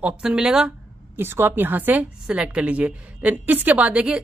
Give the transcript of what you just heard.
Option मिलेगा, इसको आप यहाँ से सिलेक्ट कर लीजिए। Then इसके बाद देखिए।